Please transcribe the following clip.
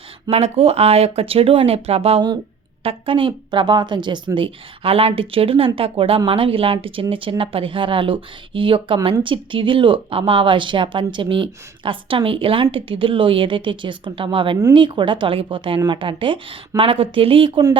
మనకు ఆ యొక్క చెడు అనే ప్రభావం టక్కని ప్రభావితం చేస్తుంది. అలాంటి చెడునంతా కూడా మనం ఇలాంటి చిన్న చిన్న పరిహారాలు ఈ యొక్క మంచి తిథుల్లో అమావాస్య, పంచమి, అష్టమి ఇలాంటి తిథుల్లో ఏదైతే చేసుకుంటామో అవన్నీ కూడా తొలగిపోతాయన్నమాట. అంటే మనకు తెలియకుండా.